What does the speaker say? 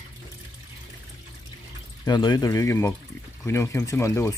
야, 너희들 여기 막 근육 헤엄치면 안 되고.